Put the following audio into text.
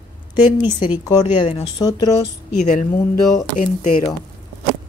Ten misericordia de nosotros y del mundo entero.